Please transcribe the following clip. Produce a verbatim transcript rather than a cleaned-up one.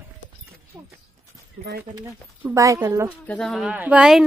Bye कर लो। Bye कर लो। Bye.